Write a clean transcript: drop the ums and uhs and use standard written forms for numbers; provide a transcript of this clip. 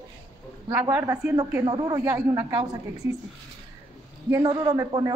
La guarda, siendo que en Oruro ya hay una causa que existe. Y en Oruro me pone